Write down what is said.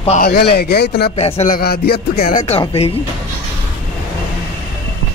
पागल है क्या, इतना पैसा लगा दिया तो कह रहा है कहाँ पे भी।